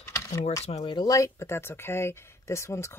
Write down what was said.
and works my way to light, but that's okay. This one's